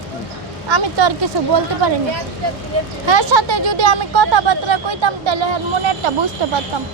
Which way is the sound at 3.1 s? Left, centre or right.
Right.